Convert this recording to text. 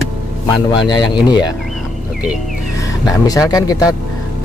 Manualnya yang ini ya. Oke. Nah, misalkan kita